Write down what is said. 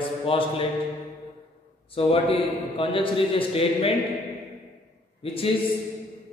Postulate. So what is conjecture? Is a statement which is